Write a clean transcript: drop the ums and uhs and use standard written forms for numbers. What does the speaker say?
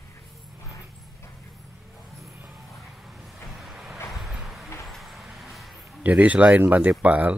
Jadi selain Pantai Pal,